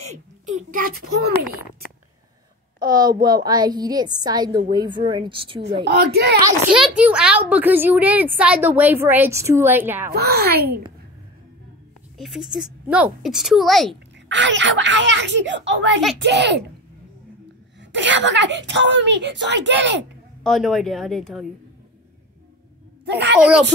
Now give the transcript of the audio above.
That's permanent. Well, he didn't sign the waiver and it's too late. Oh, good. I kicked you out because you didn't sign the waiver and it's too late now. Fine. If he's just... No, it's too late. I actually already did. The camera guy told me, so I did it. Oh, no, I didn't. I didn't tell you. The guy Oh, no.